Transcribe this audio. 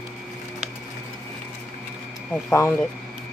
I found it.